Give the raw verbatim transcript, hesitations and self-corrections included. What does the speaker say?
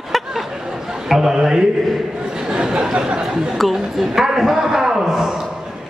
Am I lying? And her house.